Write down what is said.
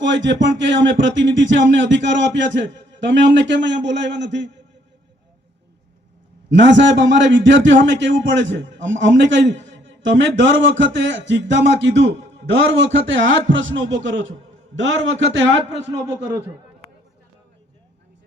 કોઈ જે પણ કે અમે પ્રતિનિધિ છે, અમને અધિકારો આપ્યા છે, તમે અમને કેમ અહીંયા બોલાવ્યા નથી? ના સાહેબ, અમારે વિદ્યાર્થીઓ અમે કેવું પડે છે. અમને કઈ તમે દર વખતે ચીકદામાં કીધું, દર વખતે આ જ પ્રશ્ન ઉભો કરો છો, દર વખતે આ જ પ્રશ્ન ઉભો કરો છો.